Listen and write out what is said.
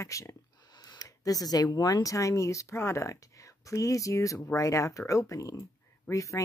This is a one-time use product. Please use right after opening. Refrain.